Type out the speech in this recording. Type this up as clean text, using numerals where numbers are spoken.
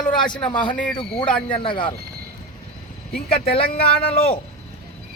రాసిన మహనీయుడు గూడ అంజన్న గారు. ఇంకా తెలంగాణలో